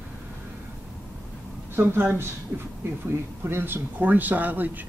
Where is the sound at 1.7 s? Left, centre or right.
Right.